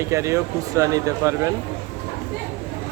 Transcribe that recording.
পাইকারিও খুচরা নিতে পারবেন।